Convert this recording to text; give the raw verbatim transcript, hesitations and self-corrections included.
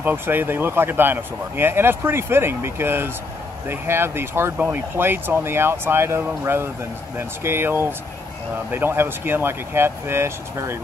Folks say they look like a dinosaur. Yeah, and that's pretty fitting because they have these hard bony plates on the outside of them rather than, than scales. Uh, they don't have a skin like a catfish. It's very